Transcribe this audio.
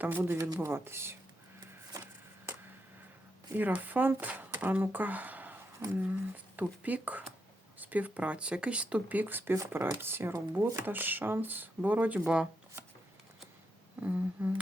Там буде відбуватися? Ієрофант, а ну-ка, тупик, співпраця. Якийсь тупик в співпраці. Робота, шанс, боротьба. Угу.